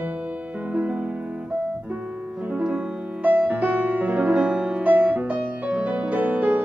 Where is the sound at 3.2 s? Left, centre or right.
Right.